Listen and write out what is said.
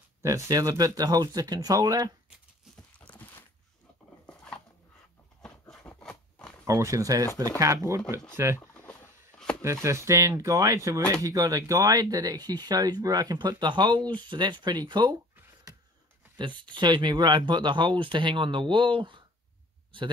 That's the other bit that holds the controller. I was going to say that's a bit of cardboard, but that's a stand guide. So we've actually got a guide that actually shows where I can put the holes, so that's pretty cool. That shows me where I can put the holes to hang on the wall. So